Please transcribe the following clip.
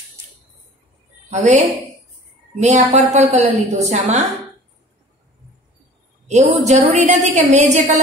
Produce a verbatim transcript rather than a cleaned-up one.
હવે મેં આ પર્પલ કલર લીધો છે. આમાં એવું જરૂરી નથી કે મેં જે કલર